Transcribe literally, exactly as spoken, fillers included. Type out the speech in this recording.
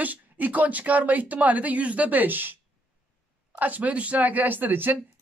İkon çıkarma ihtimali de yüzde beş. Açmayı düşünen arkadaşlar için.